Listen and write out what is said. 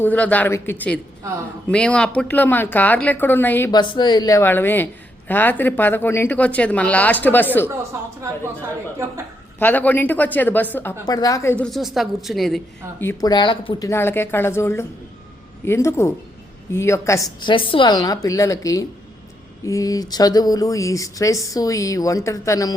సూదిలో దారం ఎక్కిచ్చేది. మేము అప్పట్లో మా కార్లు ఎక్కడున్నాయి, బస్సులో వెళ్ళేవాళ్ళమే. రాత్రి 11ంటికి వచ్చేది మన లాస్ట్ బస్సు. ఎప్పుడో సంవత్సరానికి ఒకసారి ఎక్కేవాళ్ళు. 11ంటికి వచ్చేది బస్సు. అప్పటిదాకా ఎదురు చూస్తా కూర్చునేది. ఇప్పుడు వాళ్ళకి పుట్టిన వాళ్ళకే కళ్ళజోళ్ళు ఎందుకు? ఈ యొక్క స్ట్రెస్ వలన పిల్లలకి ఈ చదువులు, ఈ స్ట్రెస్, ఈ ఒంటరితనము.